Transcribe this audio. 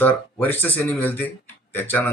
तर वरिष्ठ श्रेणी मिळते. त्याच्यानंतर.